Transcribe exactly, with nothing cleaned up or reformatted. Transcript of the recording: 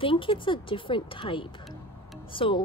Think it's a different type. So.